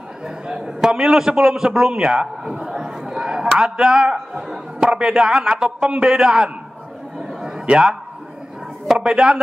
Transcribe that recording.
Pemilu sebelum-sebelumnya ada perbedaan atau pembedaan, ya. Perbedaan.